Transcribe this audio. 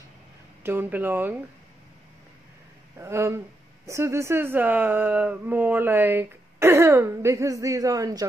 Don't belong. So this is more like, because these are in